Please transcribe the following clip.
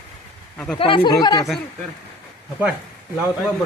आता पाणी भरते आता. हा पाय लावतो.